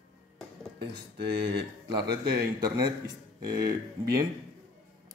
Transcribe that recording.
La red de internet bien.